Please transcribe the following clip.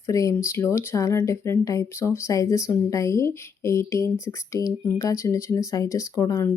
Frames లో చాలా different types of sizes ఉంటాయి. 18, 16 ఇంకా చిన్న చిన్న సైజెస్ కూడా.